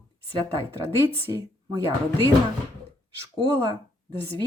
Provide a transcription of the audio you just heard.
Свята й традиції, моя родина, школа, дозвілля.